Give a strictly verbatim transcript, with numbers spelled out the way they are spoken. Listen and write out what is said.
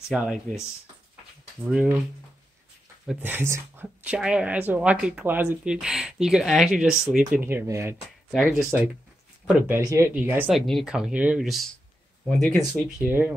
It's got like this room with this giant ass walk-in closet, dude. You could actually just sleep in here, man. So I could just like put a bed here. Do you guys like need to come here? We just one dude can sleep here.